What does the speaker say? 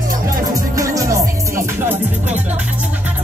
30 seconden nog. Nog 30 seconden.